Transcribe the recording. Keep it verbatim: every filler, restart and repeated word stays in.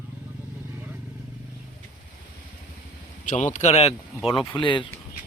চমৎকার এক বনফুলের।